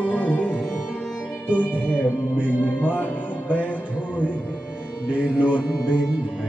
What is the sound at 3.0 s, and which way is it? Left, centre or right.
Music, left.